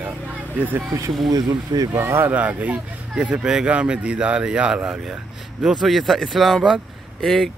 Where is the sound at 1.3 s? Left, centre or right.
Right.